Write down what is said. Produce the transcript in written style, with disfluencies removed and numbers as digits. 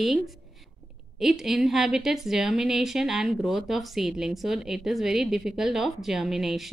It inhibits germination and growth of seedlings. So it is very difficult of germination.